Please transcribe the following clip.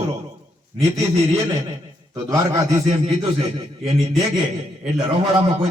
નીતિથી રહીએ ને તો દ્વારકાધીશે એમ કીધું છે કે એની દેગે એટલે રહોડામાં કોઈ.